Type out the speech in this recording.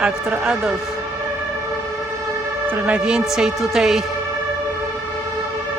Aktor Adolf, który najwięcej tutaj.